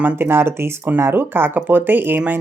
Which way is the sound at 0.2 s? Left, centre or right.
Right.